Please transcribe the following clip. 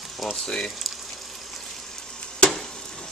We'll see.